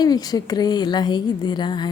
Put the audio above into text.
ವೀಕ್ಷಕರೇ, ಎಲ್ಲ ಹೇಗಿದ್ದೀರಾ?